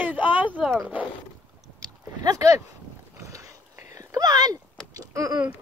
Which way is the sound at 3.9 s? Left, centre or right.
Right.